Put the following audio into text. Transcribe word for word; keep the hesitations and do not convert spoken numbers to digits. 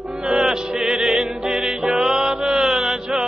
Nə şirindir yarın.